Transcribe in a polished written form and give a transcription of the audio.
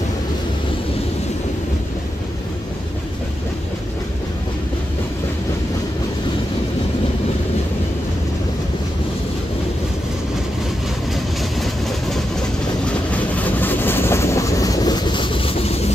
(no speech)